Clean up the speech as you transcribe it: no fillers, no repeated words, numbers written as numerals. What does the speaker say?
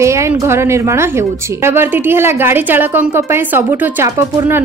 ବେଆଇନ ଘର ନିର୍ମାଣ ହେଉଛି। ପରବର୍ତ୍ତୀଟି ହେଲା ଗାଡ଼ି ଚାଳକଙ୍କ ପାଇଁ ସବୁଠୁ ଚାପପୂର୍ଣ୍ଣ।